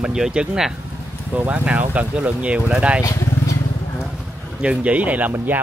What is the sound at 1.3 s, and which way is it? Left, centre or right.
Speech, right.